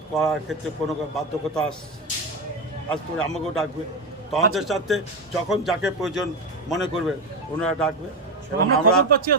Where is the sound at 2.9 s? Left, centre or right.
Centre.